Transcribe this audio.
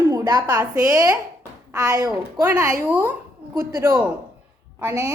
મૂડા પાસે આવ્યો. કોણ આવ્યું? કૂતરો. અને